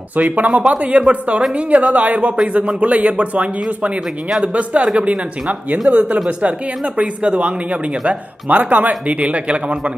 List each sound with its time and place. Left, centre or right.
0.4 s speech: right
4.5 s speech: right